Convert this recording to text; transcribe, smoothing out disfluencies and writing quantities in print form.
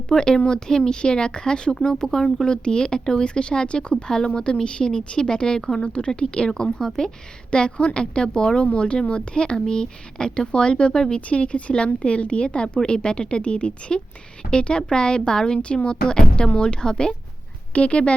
এরপর এর মধ্যে মিশিয়ে রাখা শুকনো উপকরণগুলো দিয়ে একটা হুইস্কের সাহায্যে খুব ভালো মতো মিশিয়ে নিচ্ছি। ব্যাটারের ঘনত্বটা ঠিক এরকম হবে। তো এখন একটা বড় মোল্ডের মধ্যে আমি একটা ফয়েল পেপার বিছিয়ে রেখেছিলাম তেল দিয়ে, তারপর এই ব্যাটারটা দিয়ে দিচ্ছি। এটা প্রায় 12 ইঞ্চির মতো একটা মোল্ড হবে। কেকের।